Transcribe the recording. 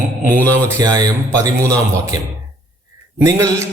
3-ാം അധ്യായം 13-ാം വാക്യം. നിങ്ങൾ